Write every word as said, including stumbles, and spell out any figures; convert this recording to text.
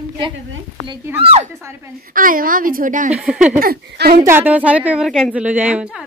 क्या कर रहे हैं? लेकिन हम चाहते सारे पेन। आज वहाँ भी छोटा। हम चाहते हो सारे पेपर कैंसिल हो जाए।